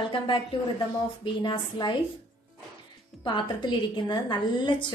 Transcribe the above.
Welcome back to Rhythm of Beena's Life. പാത്രത്തിലിരിക്കുന്നത് നല്ല